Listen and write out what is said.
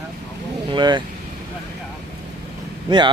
งงเลย นี่เหรอ?